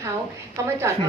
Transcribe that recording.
เขามาจอด